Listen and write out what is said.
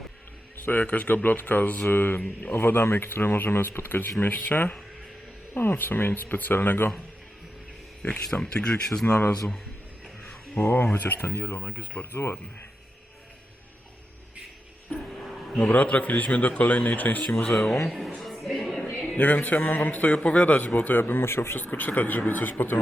Tutaj jakaś gablotka z owadami, które możemy spotkać w mieście. No, w sumie nic specjalnego. Jakiś tam tygrzyk się znalazł. O, chociaż ten jelonek jest bardzo ładny. Dobra, trafiliśmy do kolejnej części muzeum. Nie wiem, co ja mam wam tutaj opowiadać, bo to ja bym musiał wszystko czytać, żeby coś potem.